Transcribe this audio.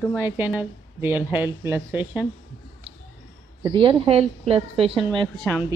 To my channel Real Health Plus Fashion. Real Health Plus Fashion में खुशामदीद।